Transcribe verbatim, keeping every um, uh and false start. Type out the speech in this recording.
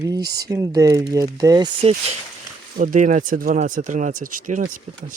вісім, дев'ять, десять, одинадцять, дванадцять, тринадцять, чотирнадцять, п'ятнадцять.